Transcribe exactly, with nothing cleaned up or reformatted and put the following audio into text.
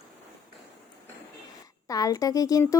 তালটাকে কিন্তু।